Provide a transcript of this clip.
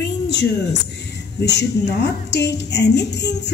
Strangers. We should not take anything.